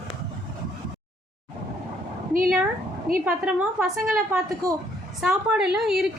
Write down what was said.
நீலா, நீ பத்திரமா பசங்களை பார்த்துக்கோ, சாப்பாடெல்லாம் இருக்கு.